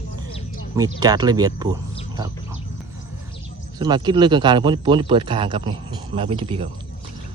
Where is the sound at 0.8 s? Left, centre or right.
Centre.